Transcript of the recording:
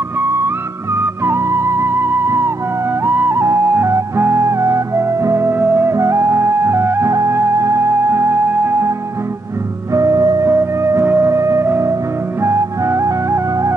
(no speech)